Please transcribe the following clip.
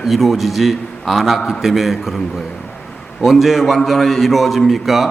이루어지지 않았기 때문에 그런 거예요. 언제 완전히 이루어집니까?